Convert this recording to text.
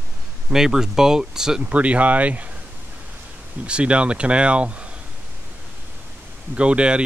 Neighbor's boat sitting pretty high. You can see down the canal. GoDaddy